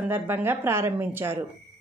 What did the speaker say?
సందర్భంగా ప్రారంభించారు.